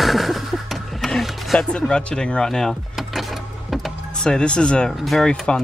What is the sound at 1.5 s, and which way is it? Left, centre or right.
Speech, left.